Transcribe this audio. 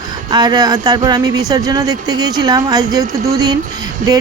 আর তারপর আমি বিসর্জনও দেখতে গিয়েছিলাম। আজ যেহেতু দুদিন ডেট।